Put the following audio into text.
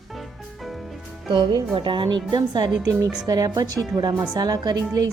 તો હવે વટાણાને એકદમ સારી રીતે મિક્સ કર્યા પછી થોડા મસાલા કરી લઈશું.